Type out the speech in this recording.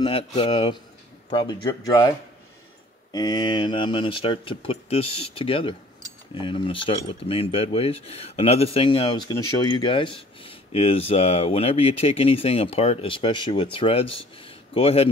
That probably drip dry, and I'm going to start to put this together. And I'm going to start with the main bedways. Another thing I was going to show you guys is whenever you take anything apart, especially with threads, go ahead and